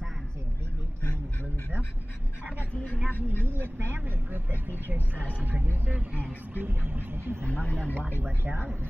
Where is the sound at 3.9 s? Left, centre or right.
Right.